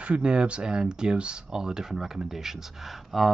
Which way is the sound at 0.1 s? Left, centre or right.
Centre.